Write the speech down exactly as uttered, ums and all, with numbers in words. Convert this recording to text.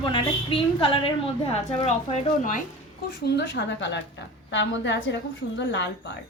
না, এটা ক্রিম কালারের মধ্যে আছে, আবার অফ হোয়াইটও নয়, খুব সুন্দর সাদা কালারটা, তার মধ্যে আছে এরকম সুন্দর লাল পাড়।